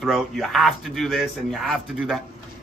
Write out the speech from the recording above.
throat. You have to do this and you have to do that.